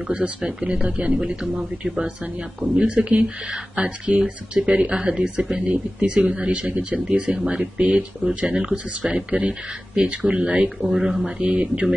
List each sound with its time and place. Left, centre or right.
0.1 s speech: right
2.7 s speech: right
10.4 s speech: centre
11.2 s speech: right